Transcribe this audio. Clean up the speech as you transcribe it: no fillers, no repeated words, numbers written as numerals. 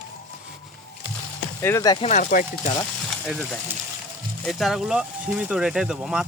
এই যে দেখেন আর কয়েকটি চারা, এই যে দেখেন এই চারাগুলো সীমিত রেটে দেবো।